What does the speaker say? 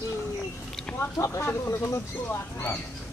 আপনার সাথে ফোনে কথা হচ্ছে? না।